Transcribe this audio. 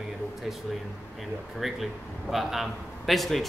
it all tastefully and correctly. But basically.